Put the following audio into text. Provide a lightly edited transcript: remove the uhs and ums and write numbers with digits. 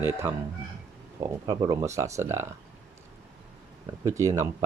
ในธรรม ของพระบรมศาสดา เพื่อที่จะนำไป